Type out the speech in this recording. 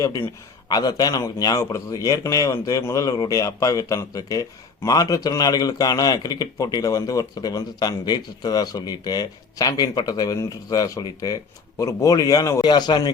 அப்படின்னு அதைத்தான் நமக்கு ஞாபகப்படுத்துது. ஏற்கனவே வந்து முதல்வருடைய அப்பாவித்தனத்துக்கு மாற்றுத்திறனாளிகளுக்கான கிரிக்கெட் போட்டியில் வந்து ஒருத்தர் வந்து தான் ஜெயிச்சிட்டதாக சொல்லிட்டு, சாம்பியன் பட்டத்தை வென்றுட்டதாக சொல்லிட்டு ஒரு போலியான ஒரு ஆசாமி.